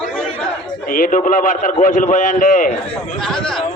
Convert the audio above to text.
YouTube లో పడతారు, గోసులు పోయండి.